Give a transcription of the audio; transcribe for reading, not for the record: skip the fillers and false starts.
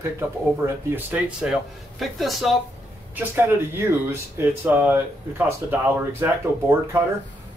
Picked up over at the estate sale. Picked this up just kind of to use. It cost $1. X-Acto board cutter.